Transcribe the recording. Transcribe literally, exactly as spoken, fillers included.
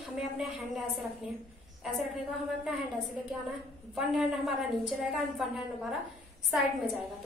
हमें अपने हैंड ऐसे रखने हैं, ऐसे रखने का हमें अपना हैंड ऐसे लेके आना है। वन हैंड हमारा नीचे रहेगा and one hand हमारा साइड में जाएगा।